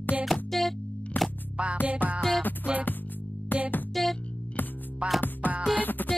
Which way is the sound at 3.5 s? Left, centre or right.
Left.